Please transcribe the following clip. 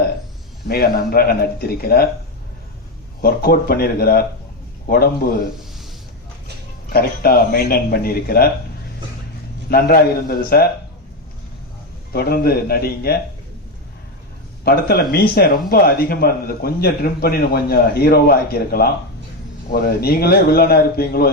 மிக நன்றாக நடித்திருக்கிறார். ஒர்க் அவுட் பண்ணியிருக்கிறார். உடம்பு கரெக்டாக மெயின்டைன் பண்ணியிருக்கிறார். நன்றாக இருந்தது சார். தொடர்ந்து நடிங்க. படத்தில் மீசை ரொம்ப அதிகமாக இருந்தது. கொஞ்சம் ட்ரிம் பண்ணி கொஞ்சம் ஹீரோவாக ஆக்கியிருக்கலாம். ஒரு நீங்களே வில்லனாக இருப்பீங்களோ.